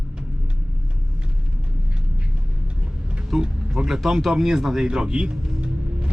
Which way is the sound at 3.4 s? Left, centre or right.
Right.